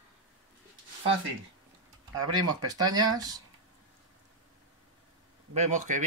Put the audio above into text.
Fácil. Abrimos pestañas. Vemos que